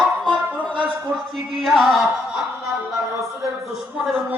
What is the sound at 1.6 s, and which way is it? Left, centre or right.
Music, centre.